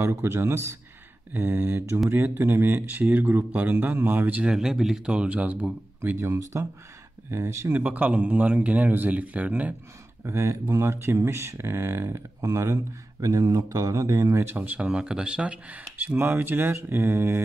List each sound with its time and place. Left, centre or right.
0.0 s speech: right
4.4 s speech: centre
6.1 s speech: right
7.8 s speech: centre
10.2 s speech: right
14.5 s speech: right
14.9 s speech: centre; by 17.4 s right